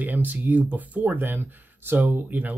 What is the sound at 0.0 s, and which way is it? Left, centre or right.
Speech, right.